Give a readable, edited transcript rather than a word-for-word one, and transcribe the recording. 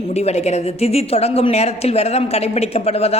முடிவடைகிறது. திதி தொடங்கும் நேரத்தில் விரதம் கடைபிடிக்கப்படுவதால்.